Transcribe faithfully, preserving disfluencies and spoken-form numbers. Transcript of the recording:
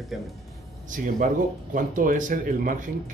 Efectivamente. Sin embargo, ¿cuánto es el, el margen?